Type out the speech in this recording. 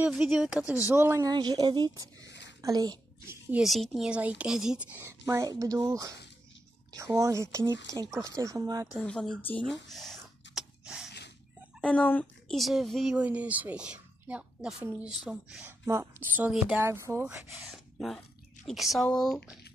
Video, ik had er zo lang aan geëdit. Allee, je ziet niet eens dat ik edit. Maar ik bedoel, gewoon geknipt en korter gemaakt en van die dingen. En dan is de video ineens weg. Ja, dat vind ik dus stom. Maar sorry daarvoor. Maar ik zal wel.